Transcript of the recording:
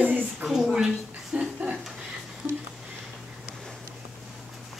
Das ist cool.